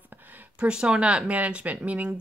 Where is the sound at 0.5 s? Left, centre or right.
Centre.